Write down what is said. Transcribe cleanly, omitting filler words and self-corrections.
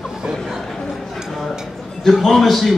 Diplomacy.